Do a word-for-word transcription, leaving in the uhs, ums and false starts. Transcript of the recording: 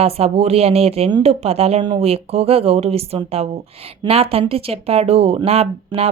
సబూరి అనే రెండు పదాలను నువ్వు ఎక్కువగా గౌరవిస్తుంటావు. నా తండ్రి చెప్పాడు, నా నా.